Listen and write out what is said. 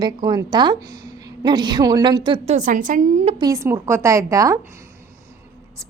ಬೇಕು ಅಂತ. ನೋಡಿ, ಒಂದೊಂದು ತುತ್ತು ಸಣ್ಣ ಸಣ್ಣ ಪೀಸ್ ಮುರ್ಕೋತಾ ಇದ್ದ.